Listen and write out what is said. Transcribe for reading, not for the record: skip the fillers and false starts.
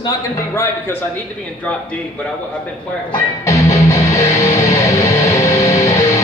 Not going to be right because I need to be in drop D, but I've been practicing.